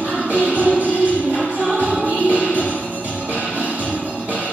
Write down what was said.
I did believe what you told me.